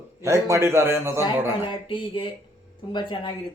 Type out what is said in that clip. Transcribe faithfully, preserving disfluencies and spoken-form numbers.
ಹೇಗೆ ಮಾಡಿದ್ದಾರೆ ಅನ್ನೋದನ್ನ ನೋಡೋಣ. ಸಾಯಂಕಾಲ ಟೀಗೆ ತುಂಬ ಚೆನ್ನಾಗಿರುತ್ತೆ.